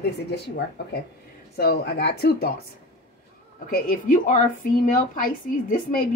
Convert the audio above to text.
They said, yes, you are. Okay. So I got two thoughts. Okay, if you are a female Pisces, this may be